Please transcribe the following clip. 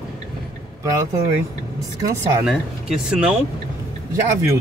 Pra ela também descansar, né? Porque senão, já viu.